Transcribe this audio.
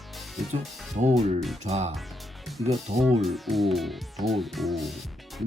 그렇죠? 도울 좌, 이거 도울 우, 도울 우.